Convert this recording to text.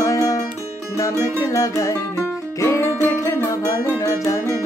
माया नाम के लगाए रे, के देखे ना भाले ना जाने।